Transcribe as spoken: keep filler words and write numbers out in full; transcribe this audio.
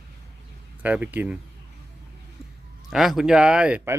ใครไปกิน อ่ะคุณยายไป